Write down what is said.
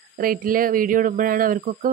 റേറ്റിൽ വീഡിയോ ഇടുമ്പോഴാണ് അവർക്കൊക്കെ.